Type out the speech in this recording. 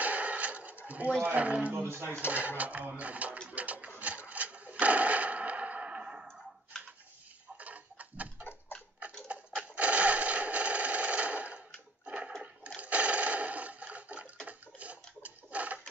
If you die, Always the you've got to say something about, oh, never mind.